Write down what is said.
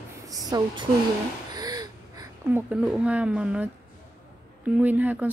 Sâu chui rồi. Có một cái nụ hoa mà nó nguyên hai con.